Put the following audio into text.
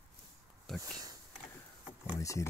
Tac. On va essayer de